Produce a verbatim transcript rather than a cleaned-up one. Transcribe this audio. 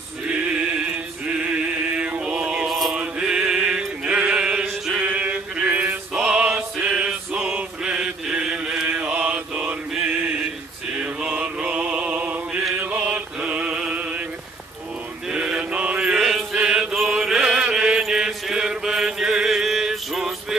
Sfinții odihnește, Hristoase, sufletele adormiților robilor tăi, unde nu este durere, nici scârbă, nici.